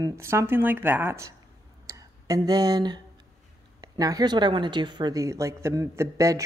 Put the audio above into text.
Something like that. And then now here's what I want to do for the bedroom.